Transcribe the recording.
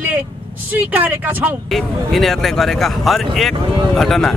स्वीकारेका छौँ। यिनीहरूले गरेका हर एक घटना।